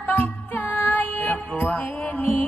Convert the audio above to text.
ตกใจ ไม่ต้องกลัว เอนี่